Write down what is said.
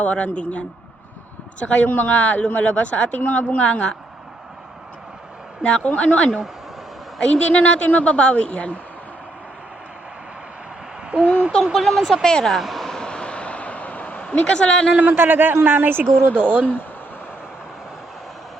Kapatawaran din yan. Saka yung mga lumalabas sa ating mga bunganga na kung ano-ano, ay hindi na natin mababawi yan. Kung tungkol naman sa pera, may kasalanan naman talaga ang nanay siguro doon.